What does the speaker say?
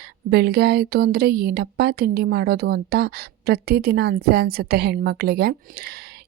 ಬೆಳಗ್ಗೆ ಆಯಿತು ಅಂದರೆ ಏನಪ್ಪ ತಿಂಡಿ ಮಾಡೋದು ಅಂತ ಪ್ರತಿದಿನ ಅನಿಸೇ ಅನಿಸುತ್ತೆ ಹೆಣ್ಮಕ್ಳಿಗೆ.